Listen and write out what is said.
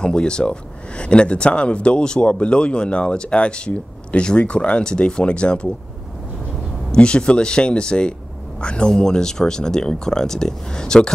Humble yourself. And at the time, if those who are below you in knowledge ask you, did you read Quran today, for an example? You should feel ashamed to say, I know more than this person, I didn't read Quran today. So.